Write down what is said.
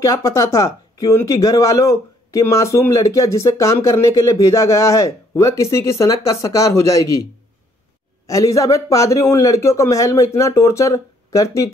क्या पता था कि उनकी घर वालों की मासूम लड़कियां जिसे काम करने के लिए भेजा गया है वह किसी की सनक का शिकार हो जाएगी। एलिजाबेथ पादरी उन लड़कियों को महल में इतना टॉर्चर करती।